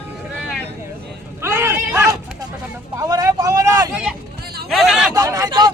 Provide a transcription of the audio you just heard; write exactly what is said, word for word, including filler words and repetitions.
Power आहे, power आहे.